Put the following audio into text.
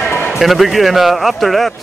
After that,